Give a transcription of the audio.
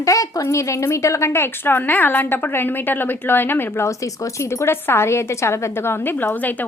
అంటే కొన్ని 2 మీటర్ల కంటే ఎక్స్ట్రా ఉన్నాయి. అలాంటప్పుడు 2 మీటర్ల బిట్లో అయినా మీరు బ్లౌజ్ తీసుకోవచ్చు. ఇది కూడా సారీ అయితే చాలా పెద్దగా ఉంది. బ్లౌజ్ అయితే.